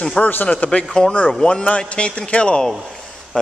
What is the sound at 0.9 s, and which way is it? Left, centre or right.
Speech, centre.